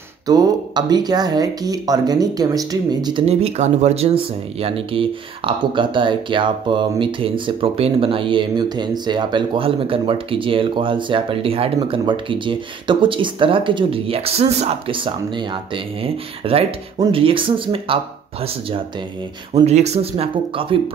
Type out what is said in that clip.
तो अभी क्या है कि ऑर्गेनिक केमिस्ट्री में जितने भी कन्वर्जेंस हैं, यानी कि आपको कहता है कि आप मीथेन से प्रोपेन बनाइए, म्यूथेन से आप अल्कोहल में कन्वर्ट कीजिए, अल्कोहल से आप एल्डिहाइड में कन्वर्ट कीजिए, तो कुछ इस तरह के जो रिएक्शंस आपके सामने आते हैं, राइट, उन रिएक्शंस में आप फंस जाते हैं। उन रिएक्शंस में आपको काफ़ी